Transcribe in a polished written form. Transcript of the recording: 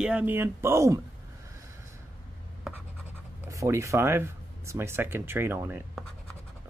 Yeah, man. Boom. 45. It's my second trade on it.